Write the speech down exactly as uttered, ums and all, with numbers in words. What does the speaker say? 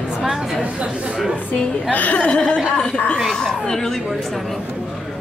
Smile. See? Literally worst timing.